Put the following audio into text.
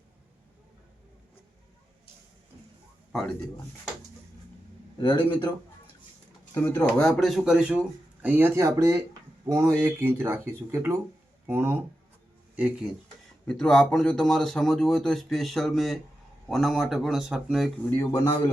પાડી દેવાનું. રેડી મિત્રો? તો મિત્રો, હવે આપણે શું કરીશું? અહીંયાથી આપણે 0.75 ઇંચ રાખીશું. કેટલું? 0.75 ઇંચ. મિત્રો, આ પણ જો તમારે સમજવું હોય તો સ્પેશિયલ મેં ઓના માટે પણ શર્ટનો એક વિડીયો બનાવેલો.